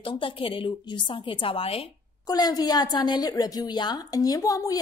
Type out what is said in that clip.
သုံးသပ်ခဲ့တယ်လို့ယူဆခဲ့ကြပါတယ်။ Columbia Journalism Review အရ အငြင်းပွားမှုရဲ့